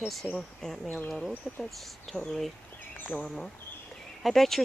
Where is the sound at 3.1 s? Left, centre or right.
Left.